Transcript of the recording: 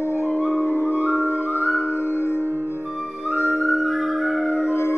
(no speech)